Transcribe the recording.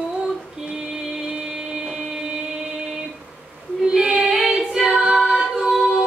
Утки летят.